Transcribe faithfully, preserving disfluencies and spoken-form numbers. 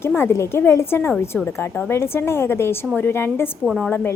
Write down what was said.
അതിലേക്ക് വെളിച്ചെണ്ണ ഒഴിച്ചു കൊടുക്കാം കേട്ടോ. വെളിച്ചെണ്ണ ഏകദേശം ഒരു രണ്ട് സ്പൂണോളം.